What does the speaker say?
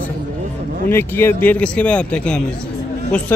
12 ga bergisi kelmayapti akamiz. Qo'shsa.